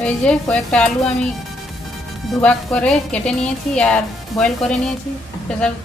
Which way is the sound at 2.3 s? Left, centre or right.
Centre.